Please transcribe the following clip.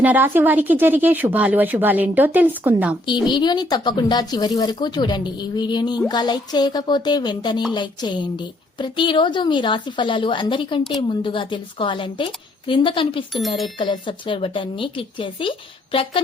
రాశి వారికి జరిగే శుభాలు అశుభాలేంటో తెలుసుకుందాం. ఈ వీడియోని తప్పకుండా చివరి వరకు చూడండి. ఈ వీడియోని ఇంకా లైక్ చేయకపోతే వెంటనే లైక్ చేయండి. ప్రతిరోజు మీ రాశి ఫలాలు అందరికంటే ముందుగా తెలుసుకోవాలంటే క్రింద కనిపిస్తున్న red colour subscribe button ని క్లిక్ చేసి ప్రక్కన.